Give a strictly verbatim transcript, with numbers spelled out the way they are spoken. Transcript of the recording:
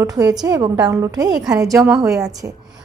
হয়েছে এবং ডাউনলোড হয়ে এখানে জমা হয়ে আছে।